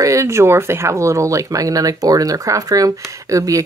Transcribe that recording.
Fridge, or if they have a little like magnetic board in their craft room, it would be a